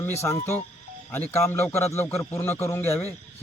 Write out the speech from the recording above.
मी सांगतो आणि काम लवकरात लवकर पूर्ण करून घ्यावे.